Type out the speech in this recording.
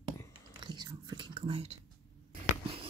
Please don't freaking come out.